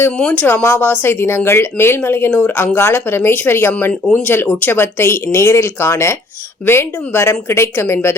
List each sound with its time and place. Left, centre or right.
0.3 s speech: left
4.7 s speech: left